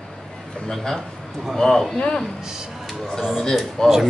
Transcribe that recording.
كملها. Wow. سلم ايديك، wow.